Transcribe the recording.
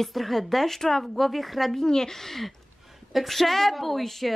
Jest trochę deszczu, a w głowie hrabinie. Przebój się,